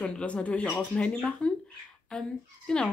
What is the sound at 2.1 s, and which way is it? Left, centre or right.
Speech, centre.